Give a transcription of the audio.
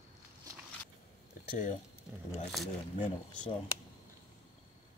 The tail, like a little minnow or something.